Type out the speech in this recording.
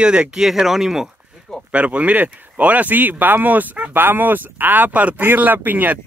De aquí es Jerónimo. Pero pues mire, ahora sí, vamos a partir la piñata.